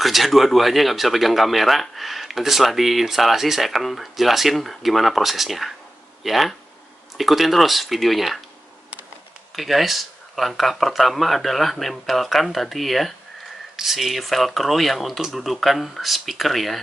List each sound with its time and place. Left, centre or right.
0.0 s speech: centre
9.6 s speech: centre